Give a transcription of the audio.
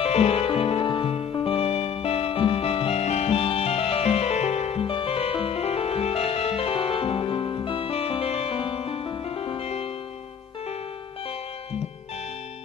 (no speech)